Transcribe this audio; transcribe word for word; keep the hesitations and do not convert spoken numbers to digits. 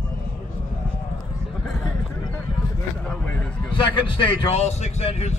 Second stage, all six engines.